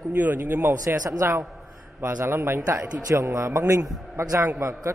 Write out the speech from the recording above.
Cũng như là những cái màu xe sẵn giao và giá lăn bánh tại thị trường Bắc Ninh, Bắc Giang và các.